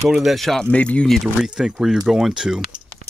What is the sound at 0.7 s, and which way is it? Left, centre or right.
Speech, left.